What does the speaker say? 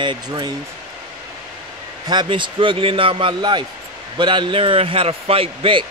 Dreams. I've been struggling all my life, but I learned how to fight back.